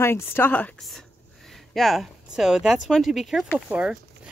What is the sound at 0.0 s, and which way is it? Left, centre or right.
Speech, centre.